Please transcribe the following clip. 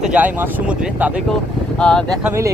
যায় মাঝ সমুদ্রে, তাদেরকেও দেখা মেলে।